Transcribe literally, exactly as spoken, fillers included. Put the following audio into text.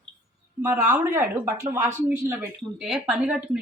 మా రాముడు గాడు బట్టలు వాషింగ్ మిషన్లో పెట్టుకుంటే పని కట్టుకుని.